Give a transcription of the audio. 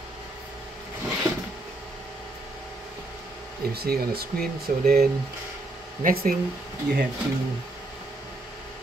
If you see on the screen, so then next thing you have to